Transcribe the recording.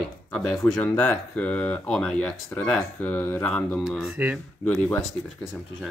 Vabbè, Fusion Deck, o meglio Extra Deck, random, due di questi perché semplicemente.